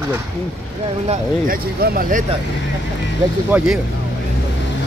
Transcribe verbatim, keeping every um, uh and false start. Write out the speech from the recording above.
Una, ya chingó la maleta. Ya chingó allí.